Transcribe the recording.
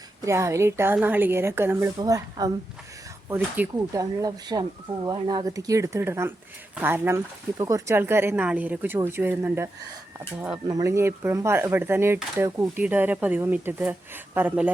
രാവിലെ ഇട്ട നാളികേരമൊക്കെ നമ്മളിപ്പോൾ ഒതുക്കി കൂട്ടാനുള്ള ശ്രമം പോവാണ്. അകത്തേക്ക് എടുത്തിടണം. കാരണം ഇപ്പോൾ കുറച്ച് ആൾക്കാരെ നാളികേരമൊക്കെ ചോദിച്ചു വരുന്നുണ്ട്. അപ്പോൾ നമ്മളിനി എപ്പോഴും ഇവിടെ തന്നെ ഇട്ട് കൂട്ടിയിടാറെ പതിവ് മുറ്റത്ത് പറമ്പിൽ.